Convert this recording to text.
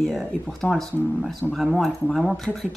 Et pourtant, elles font vraiment très très.